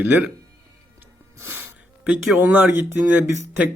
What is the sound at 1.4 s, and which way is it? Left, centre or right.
Music, right.